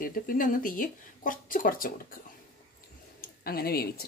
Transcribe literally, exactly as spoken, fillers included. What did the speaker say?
പിന്നെ ഒന്ന് തീ കുറച്ച് കുറച്ച് കൊടുക്കുക. അങ്ങനെ വേവിച്ച്.